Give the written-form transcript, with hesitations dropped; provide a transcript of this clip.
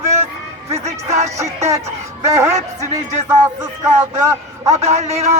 Fiziksel şiddet ve hepsinin cezasız kaldığı haberleri.